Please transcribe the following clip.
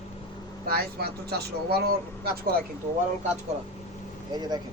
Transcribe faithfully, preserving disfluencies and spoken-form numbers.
Price মাত্র চারশো। Overall কাজ করা কিন্তু, ওভারঅল কাজ করা। এই যে দেখেন।